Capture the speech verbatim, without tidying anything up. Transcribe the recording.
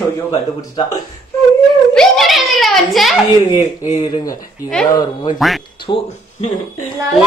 ஐயோ கண்டுபிடிச்சிட்டா. ஸ்பீக்கர் எதுக்குடா வச்ச? இருங்க இருங்க, இதெல்லாம் ஒரு மூஞ்சி. தூ. நல்லா.